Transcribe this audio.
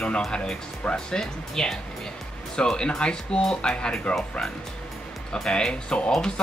Don't know how to express it. Yeah. So in high school, I had a girlfriend. Okay? So all of a